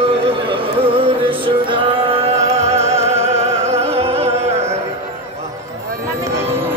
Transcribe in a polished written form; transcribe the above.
सुधार।